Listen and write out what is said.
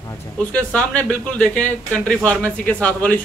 उसके सामने बिल्कुल देखें कंट्री फार्मेसी के साथ वाली।